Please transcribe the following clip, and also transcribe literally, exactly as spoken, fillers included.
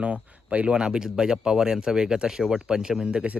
पैलवान अभिजित भैया पवार यांचा वेगाचा शेवट पंचम हिंद केसरी.